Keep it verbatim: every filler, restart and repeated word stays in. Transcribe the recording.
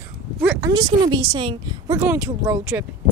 We're, I'm just gonna be saying we're going to a road trip.